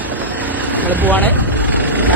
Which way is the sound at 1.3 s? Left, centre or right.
Centre.